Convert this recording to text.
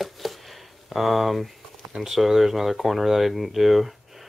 And so there's another corner that I didn't do.